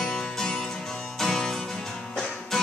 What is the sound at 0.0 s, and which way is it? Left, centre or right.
Music, centre.